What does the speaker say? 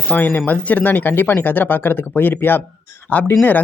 என்னை மதிச்சிருந்தா நீ கண்டிப்பாக நீ கதிரை பார்க்கறதுக்கு போயிருப்பியா அப்படின்னு.